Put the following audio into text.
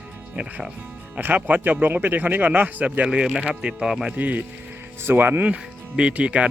เนี่ยนะครับอ่ะครับ ขอจบลงไว้เป็นเพียงเท่านี้ก่อนเนาะอย่าลืมนะครับ ติดต่อมาที่ สวน BT Garden.